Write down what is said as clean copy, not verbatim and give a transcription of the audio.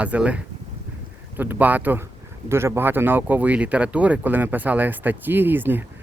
Тут багато, дуже багато наукової літератури, коли ми писали статті різні.